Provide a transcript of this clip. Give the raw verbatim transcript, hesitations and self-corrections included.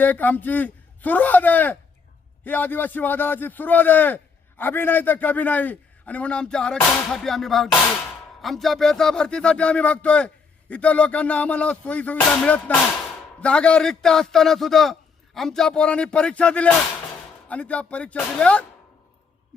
एक आमची सुरुवात आहे, ही आदिवासी वादळाची सुरुवात आहे. अभि नाही तर कभी नाही. आणि म्हणून आमच्या आरक्षणासाठी आम्ही भागतोय, आमच्या पेसा भरतीसाठी आम्ही भागतोय. इथं लोकांना आम्हाला सोयी सुविधा मिळत नाही. जागा रिक्त असताना सुद्धा आमच्या पोरांनी परीक्षा दिल्या आणि त्या परीक्षा दिल्या.